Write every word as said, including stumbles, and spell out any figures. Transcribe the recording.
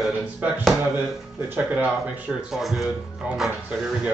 An inspection of it. They check it out, make sure it's all good. Oh man, so here we go.